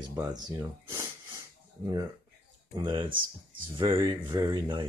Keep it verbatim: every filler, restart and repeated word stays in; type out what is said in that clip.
Buds, you know. Yeah, and it's, it's very, very nice.